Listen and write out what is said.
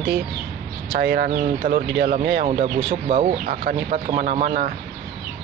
Nanti cairan telur di dalamnya yang udah busuk bau akan nyiprat kemana-mana.